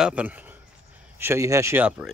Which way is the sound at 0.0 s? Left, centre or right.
Centre.